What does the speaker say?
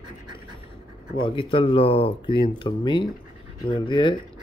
Bueno, aquí están los 500.000 en el 10.